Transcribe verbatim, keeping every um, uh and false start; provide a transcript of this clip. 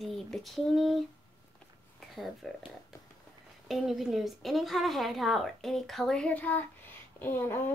The bikini cover up. And you can use any kind of hair tie or any color hair tie. And I'm